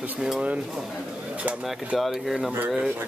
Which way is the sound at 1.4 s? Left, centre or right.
Right.